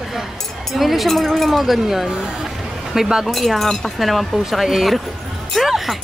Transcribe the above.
Mahilig siya maglaro ng mga ganyan. May bagong ihahampas na naman po siya kay Aero.